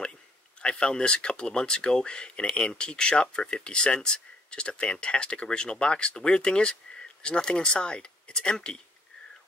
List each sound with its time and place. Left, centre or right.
0.6 s speech: left